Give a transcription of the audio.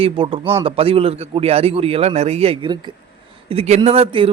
போட்டிருக்கோம். அந்த பதிவில் இருக்கக்கூடிய அறிகுறியெல்லாம் நிறைய இருக்குது. இதுக்கு என்னதான் தீர்வு?